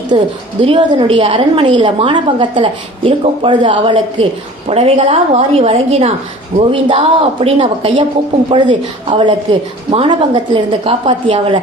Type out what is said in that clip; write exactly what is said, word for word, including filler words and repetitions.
துரியோதனுடைய அரண்மனையில் மானபங்கத்தில் இருக்கும் பொழுது அவளுக்கு புடவைகளாக வாரி வழங்கினான். கோவிந்தா அப்படின்னு அவள் கையை கூப்பும் பொழுது அவளுக்கு மானபங்கத்திலிருந்து காப்பாற்றி அவளை.